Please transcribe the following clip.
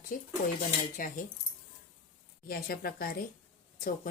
पोळी बनवायची आहे. ही अशा प्रकारे चौकोनी.